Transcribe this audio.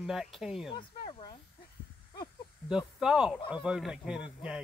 That can. What's the matter, Brian? The thought of opening that can is gagging.